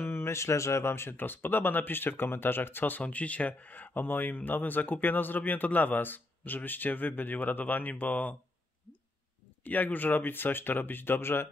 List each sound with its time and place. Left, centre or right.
0.0 s a sound: left
0.8 s speech: left
3.0 s speech: left
7.9 s speech: left
9.7 s speech: left